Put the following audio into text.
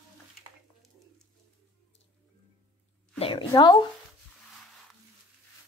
There we go.